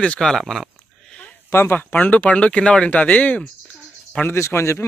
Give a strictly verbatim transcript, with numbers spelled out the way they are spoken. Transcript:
తీసుకోవాలా మనం. పంప పండు పండు కింద పడి ఉంటుంది, పండు తీసుకోమని చెప్పి.